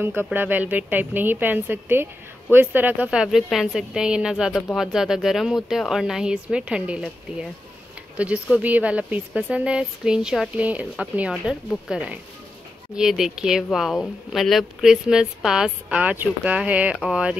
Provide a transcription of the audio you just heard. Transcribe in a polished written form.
कपड़ा velvet type नहीं पहन सकते, वो इस तरह का फैब्रिक पहन सकते हैं। ये ना ज़्यादा बहुत ज़्यादा गर्म होता है और ना ही इसमें ठंडी लगती है। तो जिसको भी ये वाला पीस पसंद है स्क्रीनशॉट लें, अपनी ऑर्डर बुक कराएं। ये देखिए, वाओ, मतलब क्रिसमस पास आ चुका है और।